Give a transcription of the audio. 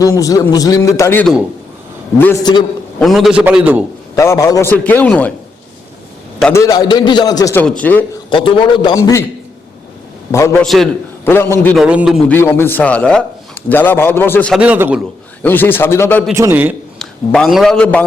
মুসলিমদের তাড়িয়ে দেবো, দেশ থেকে অন্য দেশে পালিয়ে দেবো, তারা ভারতবর্ষের কেউ নয়। তাদের আইডেন্টিটি জানার চেষ্টা হচ্ছে। কত বড় দাম্ভিক ভারতবর্ষের প্রধানমন্ত্রী নরেন্দ্র মোদী, অমিত শাহরা, যারা ভারতবর্ষের স্বাধীনতা করলো এবং সেই স্বাধীনতার পিছনে বাংলার।